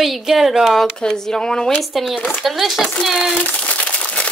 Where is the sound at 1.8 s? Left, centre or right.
Centre.